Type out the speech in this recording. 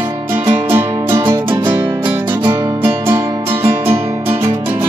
(no speech)